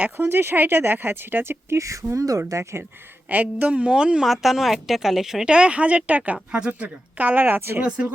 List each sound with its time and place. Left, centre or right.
0.3 s speech: right
1.7 s speech: right
2.5 s speech: right
3.2 s a woman's voice: right; by 4.3 s centre
4.3 s speech: centre
5.5 s a woman's voice: right
7.4 s speech: right
7.8 s a woman's voice: right